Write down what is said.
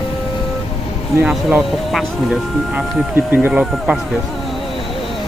Ini asli laut lepas nih guys, ini asli di pinggir laut lepas guys.